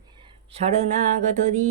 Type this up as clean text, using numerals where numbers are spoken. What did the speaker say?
শরণাগত।